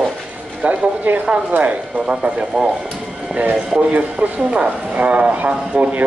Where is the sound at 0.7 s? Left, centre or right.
Right.